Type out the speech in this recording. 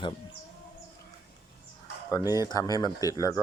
ครับ ตอนนี้ทำให้มันติดแล้วก็